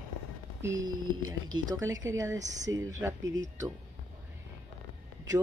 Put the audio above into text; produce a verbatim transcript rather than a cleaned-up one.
Y alguito que les quería decir rapidito. Yo